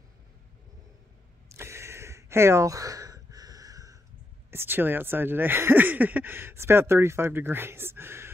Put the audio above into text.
Hey all, it's chilly outside today. It's about 35 degrees.